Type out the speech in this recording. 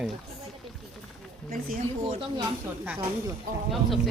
เป็นสีชมพู ต้องย้อมสดค่ะ ซ้อมหยด ย้อมสด.